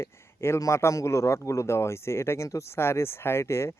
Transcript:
এল মাটামগুলো রডগুলো দেওয়া হয়েছে, এটা কিন্তু চারি সাইডে।